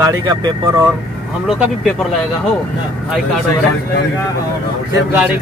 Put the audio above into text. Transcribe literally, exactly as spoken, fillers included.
गाड़ी का पेपर और हम लोग का भी पेपर लगेगा हो, I card वगैरह, सिर्फ गाड़ी।